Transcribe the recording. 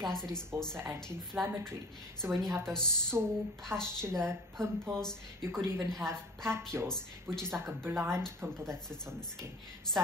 Acid is also anti-inflammatory. So when you have those sore pustular pimples, you could even have papules, which is like a blind pimple that sits on the skin.